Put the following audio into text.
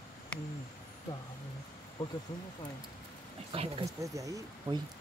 Porque fuimos a... Pero después de ahí. Oye.